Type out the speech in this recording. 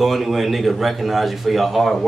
Go anywhere and nigga recognize you for your hard work.